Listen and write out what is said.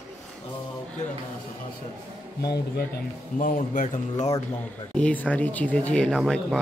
Mountbatten. Mountbatten, Lord Mountbatten. ये सारी चीज़ें जी अल्लामा इकबाल।